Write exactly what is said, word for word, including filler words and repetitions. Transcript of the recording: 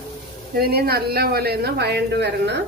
ഇതിനി നല്ലപോലെ ഒന്ന് വഴണ്ട് വരണം.